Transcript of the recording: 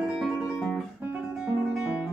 (no speech)